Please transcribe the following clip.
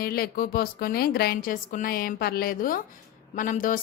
నీళ్ళు ఎక్కువ పోసుకొని గ్రైండ్ చేసుకున్నా ఏం పర్లేదు. మనం దోశ.